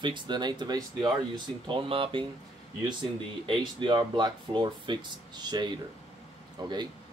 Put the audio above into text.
Fix the native HDR using tone mapping, using the HDR Black Floor Fix shader. Okay.